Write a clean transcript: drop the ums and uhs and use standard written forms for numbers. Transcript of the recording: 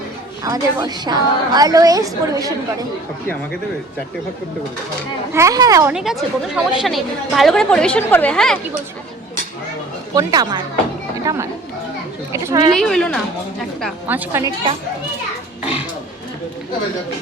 আমাদের বর্ষা অলওয়েজ পরিবেশন করে। সব কি আমাকে দেবে? চারটে ভাগ করতে বলবে। হ্যাঁ হ্যাঁ, অনেক আছে, কোনো সমস্যা নেই, ভালো করে পরিবেশন করবে। হ্যাঁ, কি বলছো? কোনটা আমার? এটা আমার। এটা মিলেই হইলো না একটা। মাঝখানেরটা।